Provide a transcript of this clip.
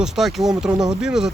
До 100 км на годину.